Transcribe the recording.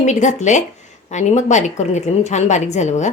मीठ घातलंय आणि मग बारीक करून घेतलं, म्हणजे छान बारीक झालं बघा.